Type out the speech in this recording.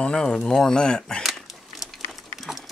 Oh no, more than that.